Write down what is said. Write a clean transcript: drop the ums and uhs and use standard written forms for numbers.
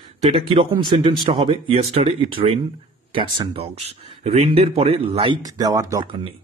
তো এটা কিরকম সেন্টেন্সটা হবে? Yesterday it rained cats and dogs. রেন্ডের পরে লাইক দেওয়ার দরকার নেই।